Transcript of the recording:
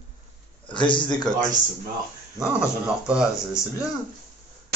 Régis Descottes. Ah, il se marre. Non, je ne marre pas, c'est bien.